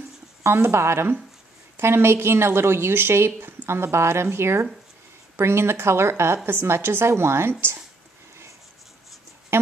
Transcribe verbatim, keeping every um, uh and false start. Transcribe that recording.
On the bottom, kind of making a little U shape on the bottom here, bringing the color up as much as I want. And